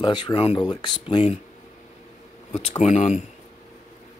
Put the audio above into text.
Last round, I'll explain what's going on.